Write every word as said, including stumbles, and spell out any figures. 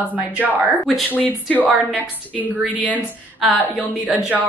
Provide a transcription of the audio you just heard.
Of my jar, which leads to our next ingredient. Uh, you'll need a jar.